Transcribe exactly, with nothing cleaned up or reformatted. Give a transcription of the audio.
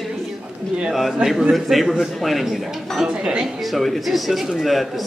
Yeah. Uh, neighborhood, neighborhood planning unit. Okay. So it's a system that the